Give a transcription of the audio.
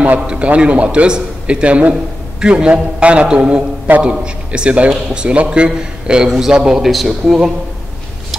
Granulomateuse est un mot purement anatomopathologique. Et c'est d'ailleurs pour cela que vous abordez ce cours.